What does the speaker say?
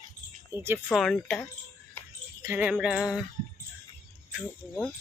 এই যে ফ্রন্টটা, এখানে আমরা ঢুকবো।